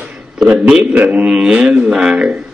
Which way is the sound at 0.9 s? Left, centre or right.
Right.